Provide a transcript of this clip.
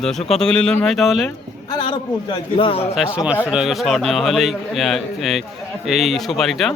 দর্শক কত করে নিলেন ভাই তাহলে? আর আরো 50। 400-500 টাকা শর্ট নেওয়া হলে এই সুপারিটা।